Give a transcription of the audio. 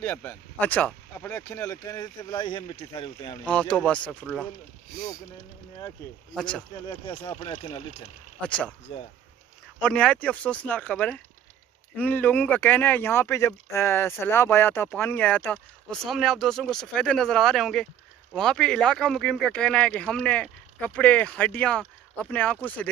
अच्छा। अपने अखी नाल कहने ते भलाई है मिट्टी सारी उते आनी। हाँ तो बस अस्तगफिरुल्लाह। लोग ने आके। अच्छा। अपने अखी नाल डिठे। अच्छा। और निहायत ही अफसोसनाक खबर है। इन लोगों का कहना है यहाँ पे जब सैलाब आया था, पानी आया था, और सामने आप दोस्तों को सफ़ेदे नज़र आ रहे होंगे, वहाँ पे इलाका मुकीम का कहना है कि हमने कपड़े, हड्डियाँ अपने आंखों से।